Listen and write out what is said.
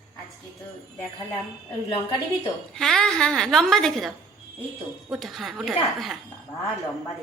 আজকে তো দেখালাম। ওই লঙ্কা নিবি তো? হ্যাঁ হ্যাঁ হ্যাঁ, লম্বা দেখে দাও। এই তো। ওটা, হ্যাঁ, ওটা। এটা? হ্যাঁ। বাবা, লম্বা।